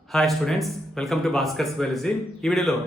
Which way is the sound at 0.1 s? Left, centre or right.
Centre.